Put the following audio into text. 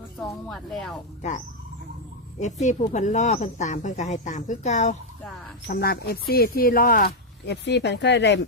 สองงวดแล้ว กะ FC ผู้เพิ่นล่อเพิ่นตามเพิ่นก็ให้ตามคือเก่า จ้า สำหรับ FC ที่ล่อ FC เพิ่นเคยได้